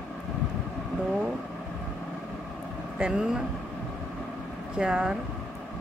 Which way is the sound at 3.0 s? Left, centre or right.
Centre.